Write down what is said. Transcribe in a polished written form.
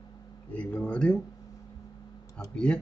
И говорим объект.